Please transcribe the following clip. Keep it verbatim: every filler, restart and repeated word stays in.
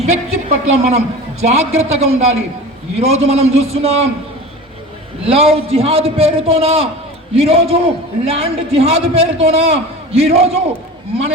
వ్యక్తి పట్ల మనం జాగ్రత్తగా ఉండాలి. ఈరోజు మనం చూస్తున్నాం, లవ్ జిహాద్ పేరుతోనా, ఈరోజు ల్యాండ్ జిహాద్ పేరుతోనా, ఈరోజు మన.